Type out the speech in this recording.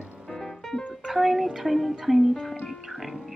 It's a tiny, tiny, tiny, tiny, tiny.